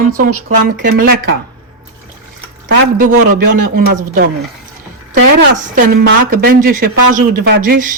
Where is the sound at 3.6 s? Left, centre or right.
Right.